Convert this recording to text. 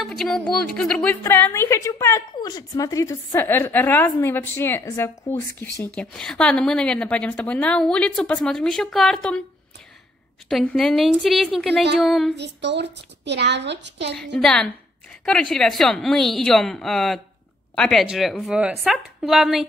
Почему булочка с другой стороны? Хочу покушать. Смотри, тут разные вообще закуски всякие. Ладно, мы, наверное, пойдем с тобой на улицу, посмотрим еще карту. Что-нибудь, наверное, интересненькое найдем. Здесь тортики, пирожочки одни. Да. Короче, ребят, все, мы идем, опять же, в сад главный.